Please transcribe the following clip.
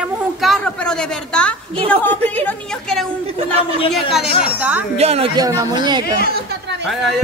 Un carro, pero de verdad. Y los hombres y los niños quieren una muñeca de verdad. Yo no quiero una muñeca.